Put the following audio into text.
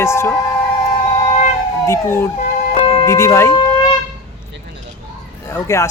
এসছো দীপুর দিদিভাই, ওকে।